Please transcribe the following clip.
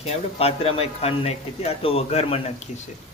આપણે પાત્રામાં ખાંડ નાખી હતી, આ તો વઘારમાં નાખીએ છીએ.